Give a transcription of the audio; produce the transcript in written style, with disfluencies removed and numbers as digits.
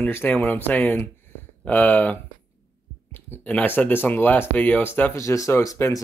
Understand what I'm saying. And I said this on the last video, stuff is just so expensive.